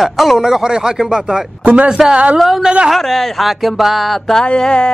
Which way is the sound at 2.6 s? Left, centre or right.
Right.